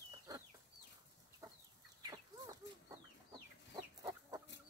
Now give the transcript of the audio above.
(no speech)